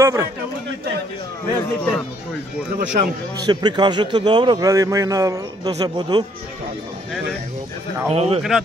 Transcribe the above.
Dobro. Uzmite, vezmite, завршам. Се прикажете добро, гледајме и да забоду. Као град.